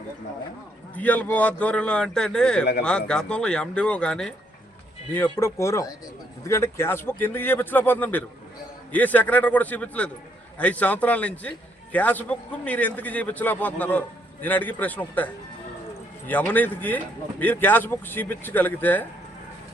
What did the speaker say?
DLO ఆధ్వర్యంలో అంటే అండి, మా గతంలో ఎండిఓ కానీ మేము ఎప్పుడో కోరాం. ఎందుకంటే క్యాష్ బుక్ ఎందుకు చేయించలేకపోతున్నారు మీరు? ఏ సెక్రటరీ కూడా చూపించలేదు. 5 సంవత్సరాల నుంచి క్యాష్ బుక్ మీరు ఎందుకు చేయించలేకపోతున్నారు? నేను అడిగే ప్రశ్న ఒకటే, యవనీతికి మీరు క్యాష్ బుక్ చూపించగలిగితే.